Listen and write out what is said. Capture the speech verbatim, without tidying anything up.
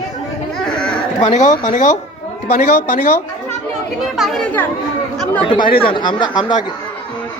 একটু পানি খাও, পানি খাও, একটু পানি খাও, পানি খাও। আপনি ওকে নিয়ে বাইরে যান। একটু বাইরে যান, আমরা আমরা আগে।